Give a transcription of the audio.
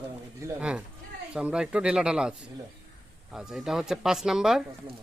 হ্যাঁ, চামড়া একটু ঢিলা ঢালা আছে। আচ্ছা, এটা হচ্ছে 5 নাম্বার।